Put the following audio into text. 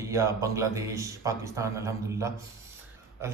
या बांग्लादेश, पाकिस्तान, अल्हम्दुलिल्लाह।